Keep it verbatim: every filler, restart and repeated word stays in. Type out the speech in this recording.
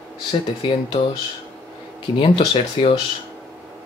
setecientos, quinientos hercios.